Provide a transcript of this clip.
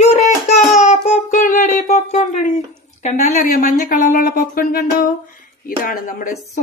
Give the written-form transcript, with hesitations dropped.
Eureka! Popcorn ready, popcorn ready. കണ്ടാലറിയാം മഞ്ഞ കളറിലുള്ള popcorn കണ്ടോ? ഇതാണ് നമ്മുടെ.